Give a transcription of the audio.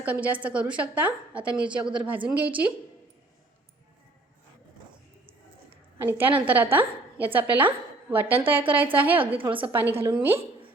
कमी जास्त करू शकता. आता मिरची अगोदर भाजून घ्यायची आणि त्यानंतर आता याचं आपल्याला वाटण तयार करायचं आहे. अगदी थोडंसं पाणी घालून मी.